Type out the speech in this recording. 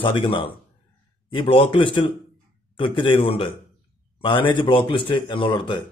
സാധിക്കുന്നതാണ്. ഈ ബ്ലോക്ക് ലിസ്റ്റിൽ ക്ലിക്ക് ചെയ്തുകൊണ്ട് manage block list എന്നുള്ളിടത്ത്.